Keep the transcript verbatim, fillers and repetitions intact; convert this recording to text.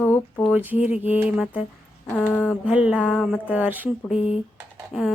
ಉಪ್ಪು, ಜೀರಿಗೆ ಮತ್ತು ಬೆಲ್ಲ ಮತ್ತು ಅರ್ಶಿಣ ಪುಡಿ.